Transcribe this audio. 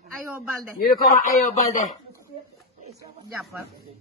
Ayo Balde. Ñu di ko wax Ayo Balde. Jàppal.